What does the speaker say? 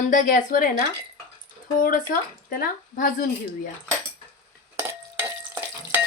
मंद गॅसवर आहे ना थोडंसं त्याला भाजून घेऊया.